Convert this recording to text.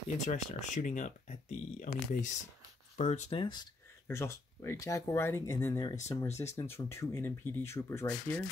The Insurrection are shooting up at the Oni base bird's nest. There's also a jackal riding, and then there is some resistance from two NMPD troopers right here.